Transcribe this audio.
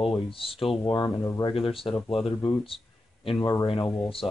Always still warm in a regular set of leather boots and merino wool socks.